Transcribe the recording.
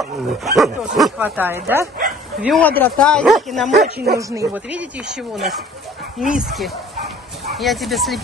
Тоже не хватает, да? Ведра, тазики нам очень нужны. Вот видите, из чего у нас миски. Я тебе.